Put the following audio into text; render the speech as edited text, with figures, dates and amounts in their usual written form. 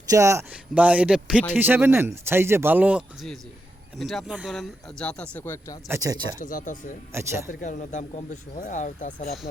চা বা এটা ফিট হিসাবে নেন, সাইজে ভালো। জি জি, এটা আপনার ধরেন জাত আছে কয়েকটা, আচ্ছা। পাঁচটা জাত আছে। আচ্ছা। জাতের কারণে দাম কম বেশি হয়। আর তাছাড়া আপনার।